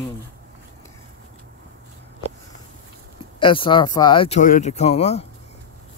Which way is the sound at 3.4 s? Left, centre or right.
Centre.